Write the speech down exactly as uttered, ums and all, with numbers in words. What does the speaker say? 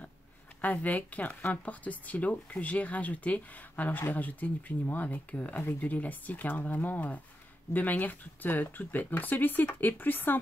Avec un porte-stylo que j'ai rajouté. Alors je l'ai rajouté ni plus ni moins avec, euh, avec de l'élastique, hein, vraiment euh, de manière toute, euh, toute bête. Donc celui-ci est plus simple.